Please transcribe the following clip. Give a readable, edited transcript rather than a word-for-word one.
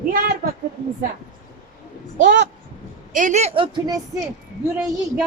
Diyarbakır'ımıza o eli öpülesi, yüreği.